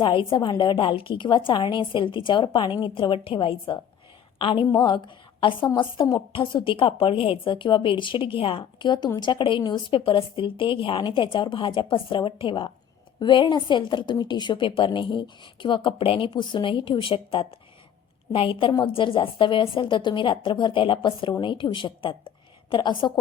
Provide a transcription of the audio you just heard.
जाळीचं भांडं, डालकी किंवा चाळणी असेल तिच्यावर पाणी निथरवत ठेवायचं आणि मग असं मस्त मोठा सुती कापड घ्यायचं किंवा बेडशीट घ्या किंवा तुमच्याकडे न्यूजपेपर असतील ते घ्या आणि त्याच्यावर भाज्या पसरवत ठेवा. वेळ नसेल तर तुम्ही टिश्यू पेपरनेही किंवा कपड्याने पुसूनही ठेवू शकतात. नाहीतर मग जर जास्त वेळ असेल तर तुम्ही रात्रभर त्याला पसरवूनही ठेवू शकतात. तर असं.